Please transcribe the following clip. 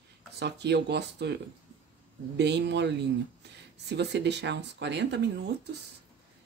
Só que eu gosto bem molinho. Se você deixar uns 40 minutos,